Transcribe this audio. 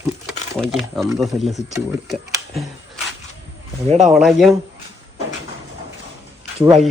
Okay, അന്തസ്സല്ലേ switch കൊടുക്ക. എവിടെടാ ഓണാക്കിയാണ്? ചൂടാക്കി.